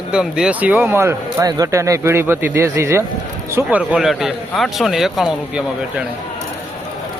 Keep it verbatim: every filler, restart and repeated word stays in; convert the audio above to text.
એકદમ દેશી હો માલ, કાંઈ ઘટે નહીં. પીળી પત્તી દેશી છે, સુપર ક્વોલિટી, આઠસો ને એકાણું રૂપિયામાં વેચાણે.